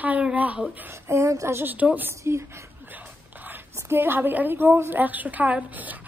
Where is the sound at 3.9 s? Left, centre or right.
Right.